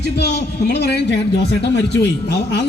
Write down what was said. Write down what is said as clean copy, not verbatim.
ഇപ്പോ നമ്മൾ പറയാം ജോസേട്ടൻ മരിച്ചുപോയി. ആ.